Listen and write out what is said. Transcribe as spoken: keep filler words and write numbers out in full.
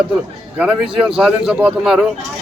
ఘన విజయం సాధించబోతున్నారు.